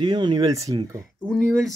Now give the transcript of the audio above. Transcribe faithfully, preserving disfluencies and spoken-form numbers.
Un nivel cinco. Un nivel.